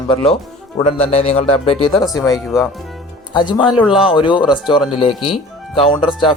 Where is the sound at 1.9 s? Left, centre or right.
Centre.